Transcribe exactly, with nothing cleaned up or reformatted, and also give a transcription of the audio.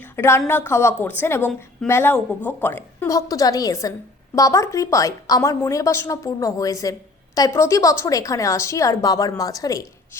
রান্না খাওয়া করছেন এবং মেলা উপভোগ করেন। ভক্ত জানিয়েছেন, বাবার কৃপায় আমার মনের বাসনা পূর্ণ হয়েছে, তাই প্রতি বছর এখানে আসি আর বাবার মাঝারে।